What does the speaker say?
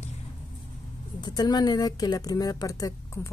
De tal manera que la primera parte